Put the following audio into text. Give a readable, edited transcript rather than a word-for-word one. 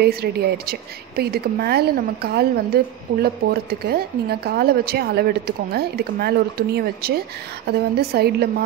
Base ready ஆயிடுச்சு. இப்போ இதுக்கு மேலே நம்ம கால் வந்து உள்ளே போகிறதுக்கு நீங்கள் காலை வச்சே அளவு எடுத்துக்கோங்க. இதுக்கு மேலே ஒரு துணியை வச்சு அதை வந்து சைடில்.